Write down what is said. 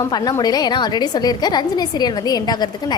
பண்ண முடியல. ஏன்னா ஆல்ரெடி சொல்லியிருக்கேன், ரஞ்சினி சீரியல் வந்து எண்ட் ஆகிறதுக்கு.